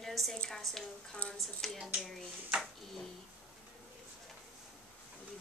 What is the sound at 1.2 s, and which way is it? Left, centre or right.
Speech, left.